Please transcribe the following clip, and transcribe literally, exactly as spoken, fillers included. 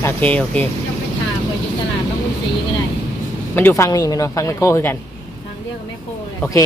โอเคโอเค จะไปถามไปอยู่ตลาดบางมุนศรีก็ได้ มันอยู่ฝั่งนี้แม่นบ่ฝั่งแมคโครคือกัน ทางเดียวกับแม่โคเลย โอเค.